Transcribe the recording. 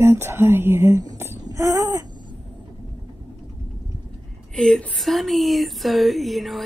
I'm tired. It's sunny, so you know.